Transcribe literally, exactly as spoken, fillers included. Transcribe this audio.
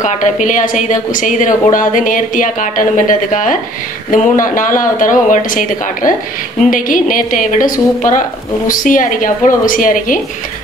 காட்டுறேன். பிள்ளையாக செய்த செய்திடக்கூடாது, நேர்த்தியாக காட்டணுமென்றதுக்காக இந்த மூணா நாலாவது தடவை உங்கள்கிட்ட செய்து காட்டுறேன். இன்றைக்கி நேற்றைய விட சூப்பராக ருசியாக இருக்குது, அவ்வளோ ருசியாக இருக்குது.